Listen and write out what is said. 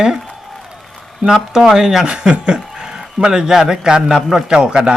นับต่อให้หยัง มารยาทในการนับเนาะเจ้าก็ได้